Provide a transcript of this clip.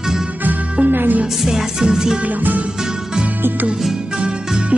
Un año se hace un siglo, y tú.